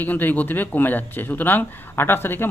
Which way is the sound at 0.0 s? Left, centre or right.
Left.